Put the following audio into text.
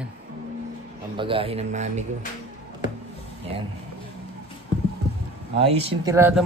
Ang bagahe ng mami ko. Yan. Ayos yung tirada.